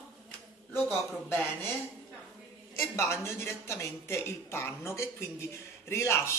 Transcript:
Lo copro bene e bagno direttamente il panno, che quindi rilascia.